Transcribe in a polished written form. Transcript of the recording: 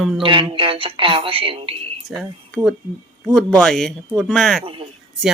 นุ่มๆ เดือนสกาวก็เสียงดี จ้ะ พูดบ่อย พูดมาก